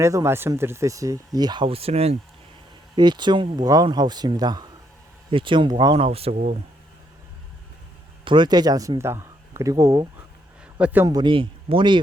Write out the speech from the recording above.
전에도 말씀드렸듯이 이 하우스는 1층 무가온 하우스입니다. 1층 무가온 하우스고 불을 떼지 않습니다. 그리고 어떤 분이 문이